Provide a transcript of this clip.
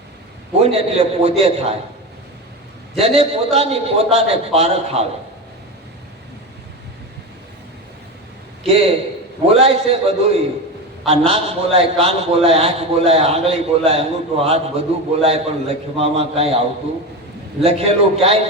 પુણ્ય એટલે પોતે થાય, જેને પોતાની પોતાને પારખ આવે કે બોલાય છે બધું. આ નાક બોલાય, કાન બોલાય, આંખ બોલાય, આંગળી બોલાય, અંગૂઠો, હાથ બધું બોલાય, પણ લખવામાં કાંઈ આવતું, લખેલું ક્યાંય.